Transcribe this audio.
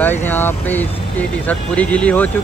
Guys यहाँ पे इसकी टी शर्ट पूरी गीली हो चुकी।